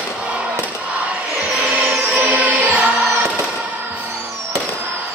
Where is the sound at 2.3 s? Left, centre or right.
Right.